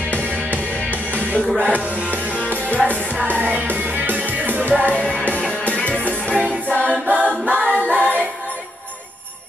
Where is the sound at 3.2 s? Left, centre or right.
Right.